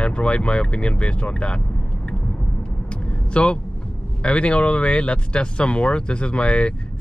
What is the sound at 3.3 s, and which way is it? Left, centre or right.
Speech, left.